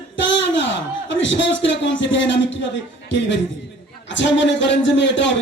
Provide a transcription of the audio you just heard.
তা না, আপনি সহজ করে কনসে দেন আমি কিভাবে ডেলিভারি দিই। আচ্ছা, মনে করেন যে মেয়েটা।